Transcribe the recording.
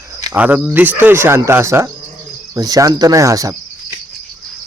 आता दिसतोय शांत असा, पण शांत नाही हा साप.